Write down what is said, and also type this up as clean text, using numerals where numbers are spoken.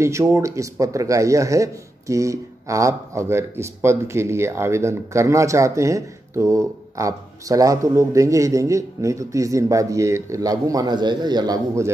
निचोड़ इस पत्र का यह है कि आप अगर इस पद के लिए आवेदन करना चाहते हैं तो आप सलाह तो लोग देंगे ही देंगे, नहीं तो 30 दिन बाद ये लागू माना जाएगा या लागू हो जाएगा।